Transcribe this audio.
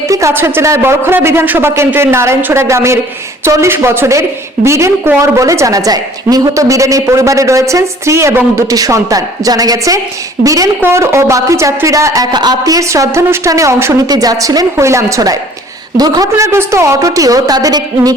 ব্যক্তি কাছাড় জেলার বড়খলা বিধানসভা কেন্দ্রের নারায়ণছড়া গ্রামের 40 বছরের বীরেন কুঁয়র বলে জানা যায়। নিহত বীরেনের পরিবারে রয়েছেন স্ত্রী এবং দুটি সন্তান। জানা গেছে, বীরেন কুঁয়র ও বাকি যাত্রীরা এক আত্মীয়ের শ্রাদ্ধানুষ্ঠানে অংশ নিতে যাচ্ছিলেন হৈলামছড়ায়। দুর্ঘটনাগ্রস্ত অটোটিও তাদের এক